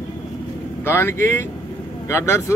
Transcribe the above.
దానికి గడ్డర్స్.